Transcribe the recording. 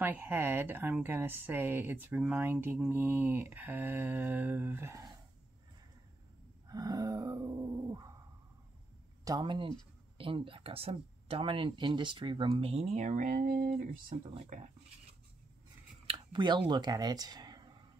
My head, I'm going to say it's reminding me of, oh, I've got some Dominant Industry Romania red or something like that. We'll look at it.